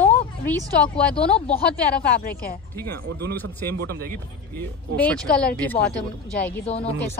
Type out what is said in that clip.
Restock हुआ है, दोनों बहुत प्यारा फैब्रिक है, ठीक है। और दोनों के साथ सेम बॉटम जाएगी, ये बेज कलर की बॉटम जाएगी दोनों के।